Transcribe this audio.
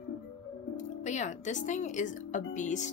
But yeah, this thing is a beast.